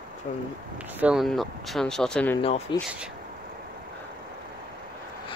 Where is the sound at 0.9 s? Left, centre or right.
Centre.